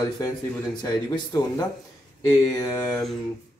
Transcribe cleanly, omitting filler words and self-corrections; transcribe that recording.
La differenza di potenziale di quest'onda e